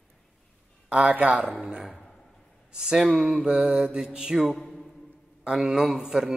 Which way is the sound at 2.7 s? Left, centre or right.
Centre.